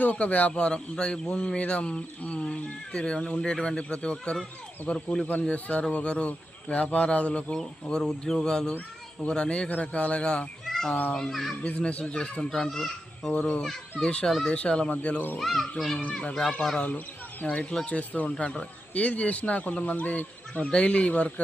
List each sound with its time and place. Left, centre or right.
0.0 s speech: left
10.7 s cat: centre
11.1 s speech: centre
11.6 s speech: centre
13.3 s speech: centre
15.4 s speech: centre
16.3 s speech: centre